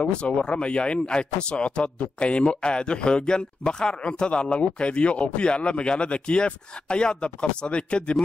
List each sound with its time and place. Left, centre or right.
0.0 s speech: centre